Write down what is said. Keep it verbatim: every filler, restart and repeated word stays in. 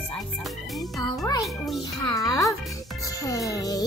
Say something. All right, we have K.